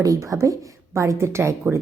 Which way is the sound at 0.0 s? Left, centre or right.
Right.